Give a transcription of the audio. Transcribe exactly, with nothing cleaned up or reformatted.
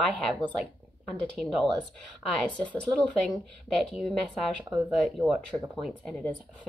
I have was like under ten dollars. Uh, it's just this little thing that you massage over your trigger points, and it is